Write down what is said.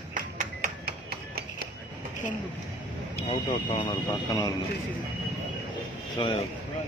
Out అవుతా ఉన్నారు పక్కన వాళ్ళు. సో.